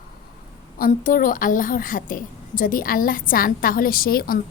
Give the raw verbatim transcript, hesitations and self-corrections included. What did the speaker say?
অন্তরও আল্লাহর হাতে। যদি আল্লাহ চান, তাহলে সেই।